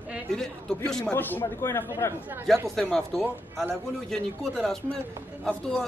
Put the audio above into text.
Είναι το πιο σημαντικό. Πόσο σημαντικό είναι αυτό το πράγμα. Για το θέμα αυτό, αλλά εγώ λέω γενικότερα, ας πούμε, αυτό.